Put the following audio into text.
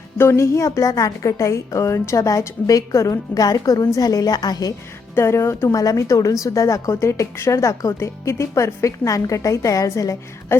दोन्हीही आपल्या नानकटाईच्या batch bake करून गार करून झालेल्या आहे. तर तुम्हाला मी तोडूनसुद्धा दाखवते, टेक्स्चर दाखवते, किती परफेक्ट नानकटाई तयार झाला आहे.